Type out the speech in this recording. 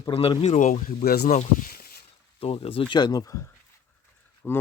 Пронормірував, якби я знав, то, звичайно б.